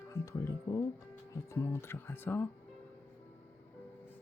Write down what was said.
한 돌리고 구멍 들어가서.